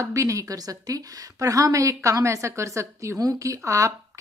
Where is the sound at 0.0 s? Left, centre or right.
Right.